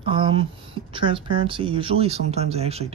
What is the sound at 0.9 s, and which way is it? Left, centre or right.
Speech, centre.